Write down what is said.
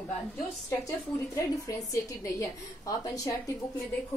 जो स्ट्रक्चर पूरी तरह डिफ्रेंशिएटेड नहीं है। आप एनसीईआरटी बुक में देखो।